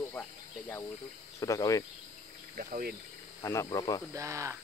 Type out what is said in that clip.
Pak, tidak jauh tu. Sudah kahwin? Sudah kawin. Anak berapa? Udah.